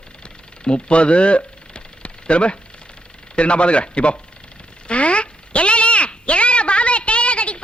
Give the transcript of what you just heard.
30. திரும்ப. சரி, நான் பாத்துக்கிறேன், இப்போ. என்னண்ணே எல்லாரும் பாபா டெய்லர் கடைக்கு.